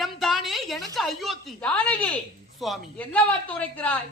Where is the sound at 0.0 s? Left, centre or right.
Centre.